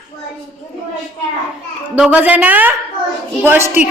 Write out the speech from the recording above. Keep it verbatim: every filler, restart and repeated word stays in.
दोघ जण गोष्टी.